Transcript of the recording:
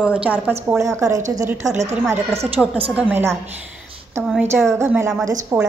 4-5 पोळ्या करायच्या जरी ठरलं तरी माझ्याकडे असं छोटंसं घमेलं आहे, तर मग मी घमेल्यामध्येच पोळ्या.